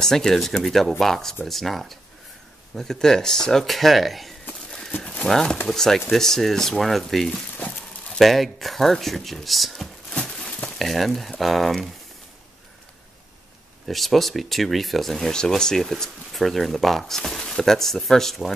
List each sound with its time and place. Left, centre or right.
0.0 s speech: centre
4.6 s a sound: centre
5.0 s horse: left
5.3 s speech: centre
7.5 s a sound: left
8.2 s speech: centre
10.1 s a sound: centre
10.8 s speech: centre
13.8 s speech: centre